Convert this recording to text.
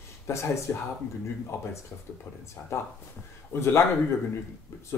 Das heißt, wir haben genügend Arbeitskräftepotenzial da. Und solange wie wir genügend,